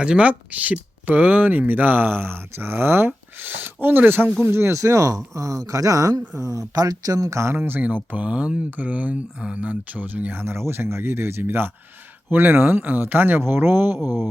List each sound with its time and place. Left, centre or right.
0.0 s speech: centre; by 4.8 s right
4.8 s speech: right
7.6 s speech: right
10.4 s speech: right